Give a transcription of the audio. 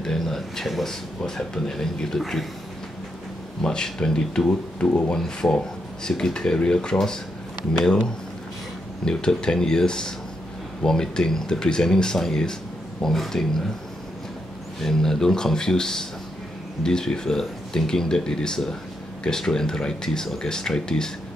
Then check what's happened and then give the drip. March 22, 2014, Silky Terrier cross, male, neutered 10 years, vomiting. The presenting sign is vomiting. And don't confuse this with thinking that it is a gastroenteritis or gastritis.